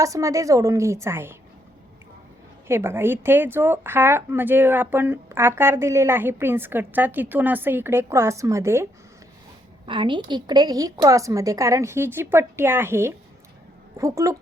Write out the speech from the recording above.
क्रॉसमध्ये जोडून घ्यायचं आहे. हे बघा, इथे जो हा म्हणजे आपण आकार दिलेला आहे प्रिन्स कटचा, तिथून असं इकडे क्रॉसमध्ये आणि इकडे ही क्रॉसमध्ये, कारण ही जी पट्टी आहे हुकलूक.